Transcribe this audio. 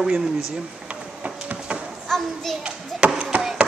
Are we in the museum? The